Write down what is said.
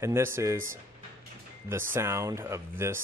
And this is the sound of this